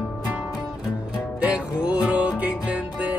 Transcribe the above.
Te juro que intenté.